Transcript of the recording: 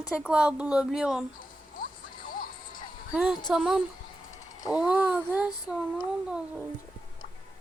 Tekrar bulabiliyorum. Heh, tamam. Oha arkadaşlar, ne oldu az önce?